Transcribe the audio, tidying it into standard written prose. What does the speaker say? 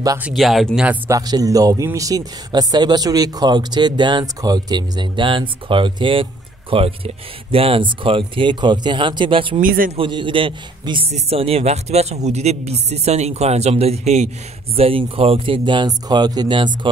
بخش گردونه هست، بخش لابی می‌شید و سریع بچه روی character dance character می‌زنید، dance character character dance character character. همچنین بچه می‌زنید حدود 20 ثانیه. وقتی بچه حدود 20 ثانیه این کار انجام دادید، هی زدین character dance character dance.